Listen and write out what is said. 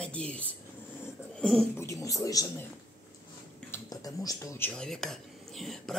Надеюсь, будем услышаны, потому что у человека.